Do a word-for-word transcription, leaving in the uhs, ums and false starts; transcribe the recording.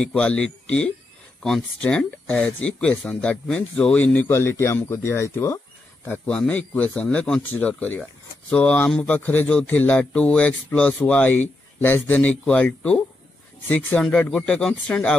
Inequality constraint as equation. That means ଯୋଉ inequality ଆମକୁ ଦିଆହେଇଥିବ, ତାକୁ ଆମେ ଇକ୍ୱେସନରେ କନସିଡର କରିବା। ସୋ ଆମ ପାଖରେ ଯୋଉ ଥିଲା two x plus y less than equal to six hundred, ଗୋଟେ କନଷ୍ଟ୍ରେଣ୍ଟ। ଆଉ।